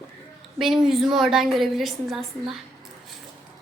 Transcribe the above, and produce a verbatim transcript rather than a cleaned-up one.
Benim yüzümü oradan görebilirsiniz aslında.